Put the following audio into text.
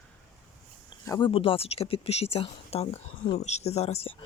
А ви, будь ласка, підпишіться. Так, вибачте, зараз я.